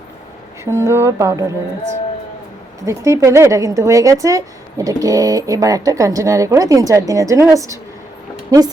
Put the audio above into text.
সুন্দর পাউডার হয়ে গেছে। তো দেখতেই পেলে এটা কিন্তু হয়ে গেছে। এটাকে এবার একটা কন্টেনারে করে 3-4 দিনের জন্য রেস্ট।